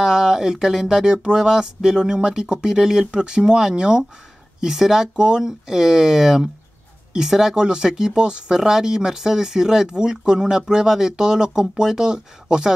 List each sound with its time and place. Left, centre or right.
0.0 s speech: centre